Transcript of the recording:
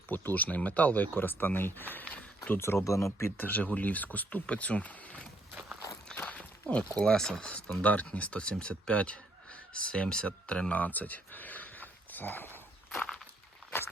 Потужний метал використаний. Тут зроблено під жигулівську ступицю. Ну, і колеса стандартні 175 70 13. Це.